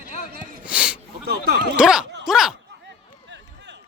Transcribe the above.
없다 없다. 돌아 돌아.